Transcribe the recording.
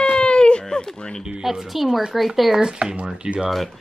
All right, we're going to do Yoda. That's teamwork right there. That's teamwork, you got it.